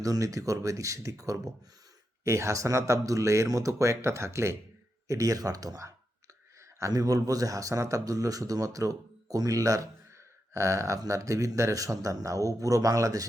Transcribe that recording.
দুর্নীতি করবো, এদিক সেদিক করব। এই হাসানাত আবদুল্লাহ এর মতো কয়েকটা থাকলে এডিএর পারতো না। আমি বলবো যে হাসানাত আবদুল্লাহ শুধুমাত্র কুমিল্লার আপনার দেবিদ্বারের সন্তান না, ও পুরো বাংলাদেশের।